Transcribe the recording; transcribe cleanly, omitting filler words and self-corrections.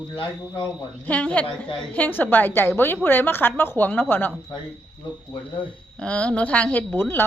บุญหลายกว่าเก่าก่อน แฮงเฮ็ด สบายใจ แฮงสบายใจบ่มีผู้ใดมาขัดมาขวางเนาะพ่อเนาะ ไฟรบกวนเลย เออหนูทางเฮ็ดบุญเรา